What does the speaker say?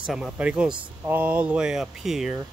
Some up, but it goes all the way up here.